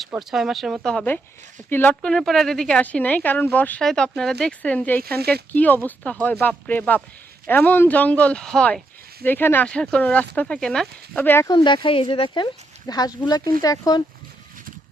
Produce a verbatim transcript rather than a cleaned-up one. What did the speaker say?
পর ছয় মাসের মতো হবে আর কি। লটকনের পর আর এদিকে আসি নাই, কারণ বর্ষায় তো আপনারা দেখছেন যে এইখানকার কি অবস্থা হয়, বাপরে বাপ, এমন জঙ্গল হয় যে এখানে আসার কোনো রাস্তা থাকে না। তবে এখন দেখাই, এই যে দেখেন ঘাসগুলা কিন্তু এখন।